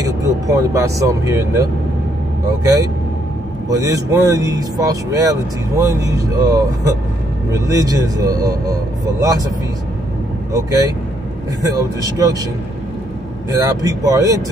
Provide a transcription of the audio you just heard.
A good point about something here and there, okay? But it's one of these false realities, one of these religions, philosophies, okay, of destruction that our people are into.